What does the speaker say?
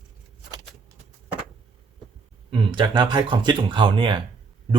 จากหน้าไพ่ความคิดของเขาเนี่ย ด